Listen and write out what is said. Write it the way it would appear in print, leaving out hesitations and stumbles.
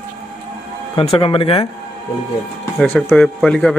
कौन सा कंपनी का है? देख सकते हो ये पॉलीकैब।